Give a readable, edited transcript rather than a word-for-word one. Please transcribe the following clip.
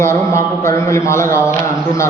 గారు మాకు కరుంగలి మాల కావాలని అంటున్నారు.